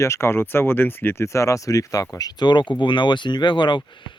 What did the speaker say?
Я ж кажу, це в один слід і це раз в рік також. Цього року був на осінь вигорав.